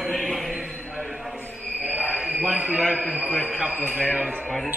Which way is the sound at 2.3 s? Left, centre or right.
Right.